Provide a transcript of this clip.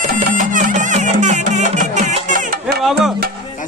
బాబు.